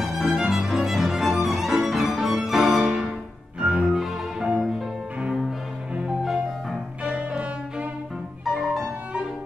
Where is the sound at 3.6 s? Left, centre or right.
Right.